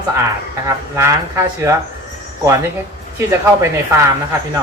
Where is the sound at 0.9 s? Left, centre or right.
Centre.